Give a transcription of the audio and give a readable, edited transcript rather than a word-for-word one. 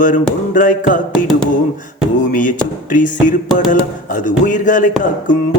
ஒன்றாய் காத்திடுவோம். பூமியை சுற்றி சிறு படலம், அது உயிர்களை காக்கும்.